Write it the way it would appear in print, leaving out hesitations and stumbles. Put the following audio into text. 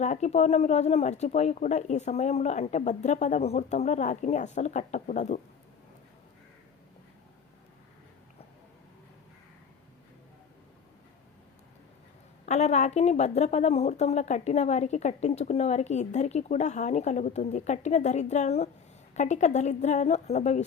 రాఖీ పౌర్ణమి రోజున మర్చిపోయి కూడా ఈ సమయంలో అంటే భద్రపద ముహూర్తంలో రాఖీని అస్సలు కట్టకూడదు. అలా రాఖీని భద్రపద ముహూర్తంలో కట్టిన వారికి, కట్టించుకున్న వారికి ఇద్దరికీ కూడా హాని కలుగుతుంది. కట్టిన దరిద్రాలను, కటిక దరిద్రాలను అనుభవిస్తారు.